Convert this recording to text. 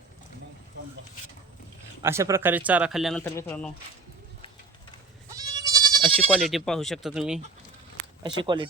अशा प्रकारे चारा खाल्ल्यानंतर मित्रांनो, अशी क्वालिटी पाहू शकता तुम्ही, अशी क्वालिटी.